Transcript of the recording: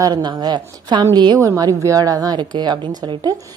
இருந்தாங்க, ஃபேமிலியே ஒரு மாதிரி வியர்டாக தான் இருக்குது அப்படின்னு சொல்லிட்டு.